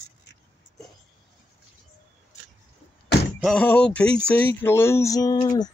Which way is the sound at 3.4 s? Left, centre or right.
Centre.